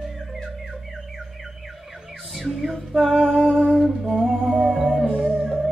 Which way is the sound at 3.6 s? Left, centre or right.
Right.